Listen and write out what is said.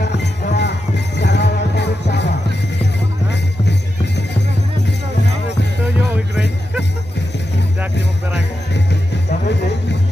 ᱱᱚᱣᱟ ᱪᱟᱨᱦᱟᱣ ᱛᱟᱹᱨᱩᱵ ᱥᱟᱵᱟ᱾ ᱪᱷᱩᱴᱟᱹᱣ ᱧᱚᱜ ᱦᱩᱭ ᱠᱟᱹᱱᱟᱹᱧ᱾ ᱡᱟᱠ ᱡᱚᱢᱚᱠ ᱫᱷᱟᱨᱟ ᱜᱮ᱾